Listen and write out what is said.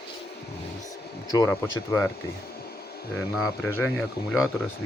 Вчора по четвертий. Напряжение аккумулятора.